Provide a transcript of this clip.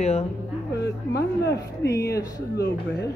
But my left knee is a little bit.